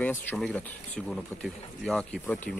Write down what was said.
Prvenstvo ćemo igrati sigurno protiv jakih protivnika.